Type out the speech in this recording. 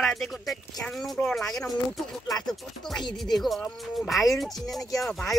दिएको त सानो डर लागेन, मुटु लाग्छ कस्तो खिचिदिएको। भाइहरू चिनेन क्या भाइ।